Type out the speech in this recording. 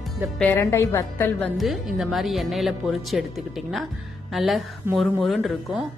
இந்த பிரண்டை வத்தல் வந்து இந்த மாதிரி எண்ணெயில் பொரித்து எடுத்துக்கிட்டிங்கன்னா நல்லா மொறு மொறுன்னு இருக்கும்.